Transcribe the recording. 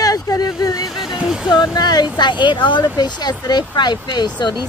Gosh, can you believe it? It's so nice. I ate all the fish yesterday, fried fish. So these